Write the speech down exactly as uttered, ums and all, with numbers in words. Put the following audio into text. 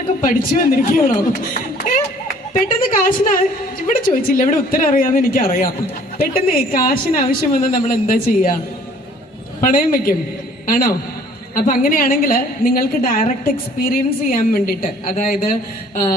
ഒക്കെ പഠിച്ചു വന്നിരിക്കുകയാണോ? ഏ? പെട്ടെന്ന് കാശിന് ആ- ഇവിടെ ചോദിച്ചില്ല, ഇവിടെ ഉത്തരം അറിയാന്ന് എനിക്കറിയാം. പെട്ടെന്ന് കാശിന് ആവശ്യം വന്നാൽ നമ്മൾ എന്താ ചെയ്യാ? പണയം വെക്കും ആണോ? അപ്പൊ അങ്ങനെയാണെങ്കിൽ നിങ്ങൾക്ക് ഡയറക്റ്റ് എക്സ്പീരിയൻസ് ചെയ്യാൻ വേണ്ടിയിട്ട്, അതായത് ആ,